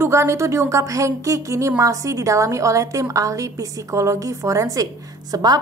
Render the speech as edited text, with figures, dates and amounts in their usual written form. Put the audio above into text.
Dugaan itu diungkap Hengki kini masih didalami oleh tim ahli psikologi forensik. Sebab